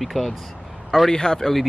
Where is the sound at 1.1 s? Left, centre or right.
Centre.